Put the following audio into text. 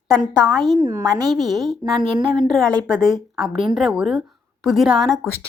தன் தாயின் மனைவியை நான் என்னவென்று அழைப்பது அப்படின்ற ஒரு புதிரான கொஸ்டின்.